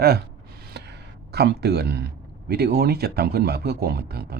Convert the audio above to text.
คำเตือน วิดีโอนี้จัดทำขึ้นมาเพื่อความบันเทิงเท่า